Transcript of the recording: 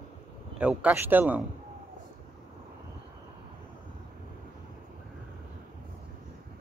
É o Castelão.